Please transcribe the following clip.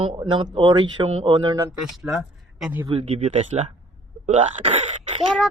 Ng orange yung owner ng Tesla and he will give you Tesla. Pero